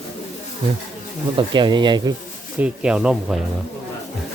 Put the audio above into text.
มันต้องแก้วใหญ่ๆคือแก้วนมข่อยเนาะ